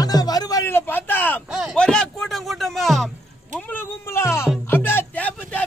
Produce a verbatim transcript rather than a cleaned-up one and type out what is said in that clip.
ஆனா வரும் வழியில பார்த்தா ஒரே கூட்டம் கூட்டமா கும்பல கும்பலா அப்படியே தேப்பு.